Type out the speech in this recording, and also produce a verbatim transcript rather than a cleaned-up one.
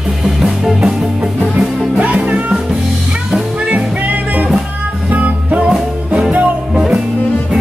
Right now, remember pretty baby, when I knocked on the door.